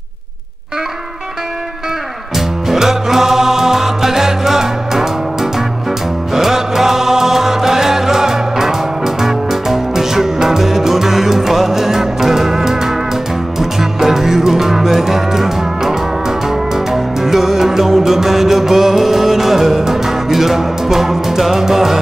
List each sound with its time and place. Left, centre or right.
2.3 s music: centre